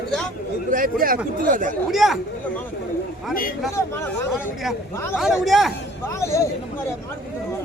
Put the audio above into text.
30,000 குடுத்துக்காத. குடியா. மாட குடியா. மாட குடியா.